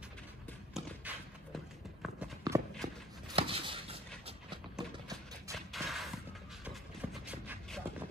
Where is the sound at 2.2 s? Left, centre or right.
Centre.